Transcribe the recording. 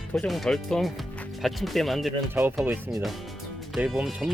토종 벌통 받침대 만드는 작업하고 있습니다. 저희 보면.